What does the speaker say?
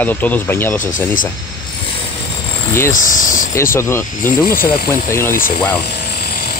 Todos bañados en ceniza. Y es eso donde uno se da cuenta y uno dice, wow.